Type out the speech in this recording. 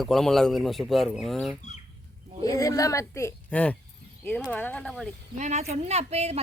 குழம்பு நல்லா இருக்கும் தெரியுமா? சூப்பராக இருக்கும். இது மத்தி. ஆ. இது மிளகண்ட பொடி. நான் சொன்ன அப்பயே.